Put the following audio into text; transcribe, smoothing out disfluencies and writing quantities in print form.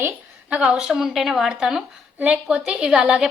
నాకు అవసరం ఉంటేనే వాడతాను, లేకపోతే ఇవి అలాగే.